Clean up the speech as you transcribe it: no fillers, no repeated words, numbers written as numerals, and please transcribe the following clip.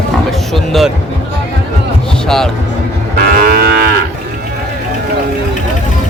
বেশ সুন্দর ষাঁড়।